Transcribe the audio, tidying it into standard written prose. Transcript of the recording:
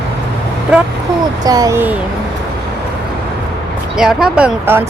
รถคู่ใจ เดี๋ยวถ้าเบิ่งตอน